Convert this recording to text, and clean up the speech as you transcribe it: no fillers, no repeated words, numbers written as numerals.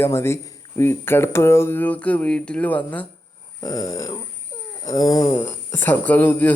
മതി. കിടപ്പ് രോഗികൾക്ക് വീട്ടിൽ വന്ന് സർക്കാർ ഉദ്യോഗസ്ഥ.